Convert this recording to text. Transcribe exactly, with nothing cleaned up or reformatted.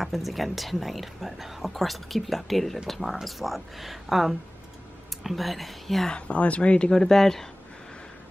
Happens again tonight, but of course I'll keep you updated in tomorrow's vlog. Um, but yeah, Bella's ready to go to bed.